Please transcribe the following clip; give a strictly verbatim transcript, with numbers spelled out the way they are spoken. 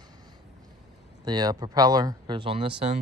The uh, propeller goes on this end.